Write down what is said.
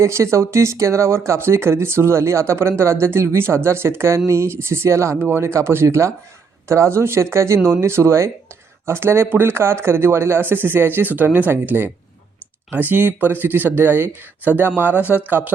134 केंद्रावर कापसाची खरेदी सुरू झाली. आतापर्यंत राज्यातील 20,000 शेतकऱ्यांनी CCIला हमीभावाने कापूस विकला, तर अजून शेतकऱ्याची नोंदणी सुरू आहे असल्याने पुढील काळात खरेदी वाढेल, असे CCIच्या सूत्रांनी सांगितले. अशी परिस्थिती सध्या आहे. सध्या महाराष्ट्रात कापसा.